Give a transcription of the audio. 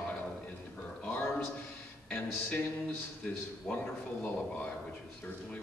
Child in her arms and sings this wonderful lullaby, which is certainly